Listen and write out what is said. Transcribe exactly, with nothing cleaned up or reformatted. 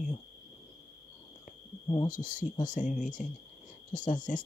You. We want to see us celebrated. Just as.